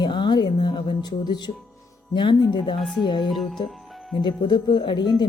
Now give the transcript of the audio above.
R എന്ന് അവൻ ചോദിച്ചു. ഞാൻ നിന്റെ ദാസിയായ രൂത്ത്. നിന്റെ പുതപ്പ് അടിയന്റെ